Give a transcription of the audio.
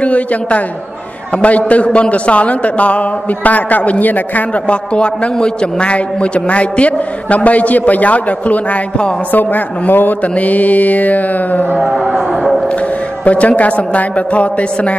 រឿយចឹងទៅ ដើម្បីទិសបុណ្យកុសលហ្នឹងទៅដល់វិបាកវិញ្ញាណក្ខន្ធរបស់គាត់ហ្នឹងមួយចំណែកមួយចំណែកទៀត ដើម្បីជាប្រយោជន៍ដល់ខ្លួនឯងផង។ សូមអនុមោទនា។ បើចឹងការសម្ដែងព្រះធម៌ទេសនា។